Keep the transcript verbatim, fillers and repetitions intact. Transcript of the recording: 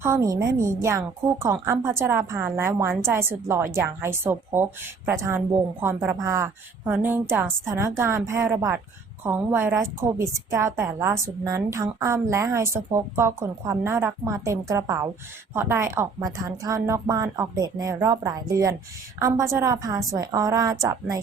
พ่อหมีแม่หมีอย่างคู่ของอั้มพัชราภาและหวานใจสุดหล่ออย่างไฮโซโพกประธานวงพรประภา เพราะเนื่องจากสถานการณ์แพร่ระบาดของไวรัสโควิด สิบเก้า แต่ล่าสุดนั้นทั้งอ้ำและไฮโซโพกก็ขนความน่ารักมาเต็มกระเป๋า เพราะได้ออกมาทานข้าวนอกบ้านออกเดทในรอบหลายเดือน อ้ำพัชราภาสวยออร่าจับใน